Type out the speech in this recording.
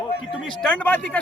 की तुम्ही स्टंटबाजी.